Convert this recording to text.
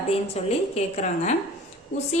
அப்படின்னு சொல்லி கேட்குறாங்க. உசி.